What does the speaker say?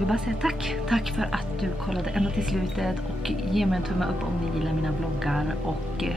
Vill bara säga tack. Tack för att du kollade ända till slutet och ge mig en tumme upp om ni gillar mina vloggar och